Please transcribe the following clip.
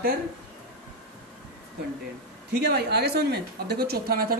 Content. ठीक है भाई, आगे समझ में। अब देखो चौथा मेथड।